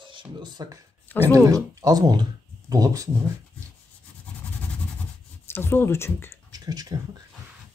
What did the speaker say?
Şimdi ıslak. Az oldu. Az mı oldu? Dolap ısındı be. Az oldu çünkü. Çıkıyor çıkıyor bak.